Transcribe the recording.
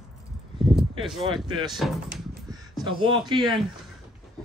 It's like this. So I walk in.